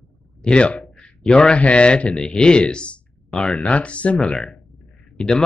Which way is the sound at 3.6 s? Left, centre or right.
Centre.